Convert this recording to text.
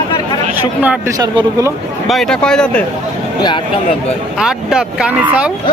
শুকনো হাড্ডি সার গরুগুলো। বা এটা কয় দাঁতের? 8 দাঁত ভাই। 8 দাঁত, কানি চাও।